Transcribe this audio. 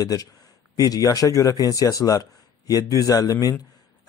Edir. 1. Yaşa görə pensiyaçılar 750 min.